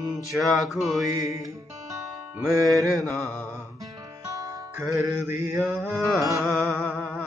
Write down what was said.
कोई मेरे नाम कर दिया।